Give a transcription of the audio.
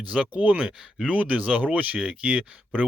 Закони люди за гроші, які